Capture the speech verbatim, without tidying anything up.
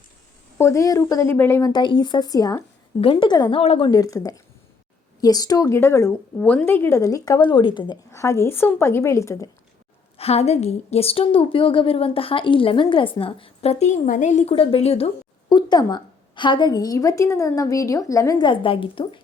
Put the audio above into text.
ಪೊದೆಯ ರೂಪದಲ್ಲಿ ಬೆಳೆಯುವಂಥ ಈ ಸಸ್ಯ ಗಂಟುಗಳನ್ನು ಒಳಗೊಂಡಿರ್ತದೆ. ಎಷ್ಟೋ ಗಿಡಗಳು ಒಂದೇ ಗಿಡದಲ್ಲಿ ಕವಲು ಹೊಡಿತದೆ, ಹಾಗೆ ಸೊಂಪಾಗಿ ಬೆಳೀತದೆ. ಹಾಗಾಗಿ ಎಷ್ಟೊಂದು ಉಪಯೋಗವಿರುವಂತಹ ಈ ಲೆಮನ್ ಗ್ರಾಸ್ನ ಪ್ರತಿ ಮನೆಯಲ್ಲಿ ಕೂಡ ಬೆಳೆಯೋದು ಉತ್ತಮ. ಹಾಗಾಗಿ ಇವತ್ತಿನ ನನ್ನ ವಿಡಿಯೋ ಲೆಮನ್ ಗ್ರಾಸ್ದಾಗಿತ್ತು.